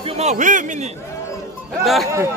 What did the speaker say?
Filmar ao vivo, menino.